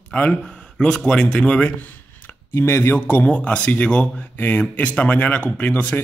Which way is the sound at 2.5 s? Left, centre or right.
Left.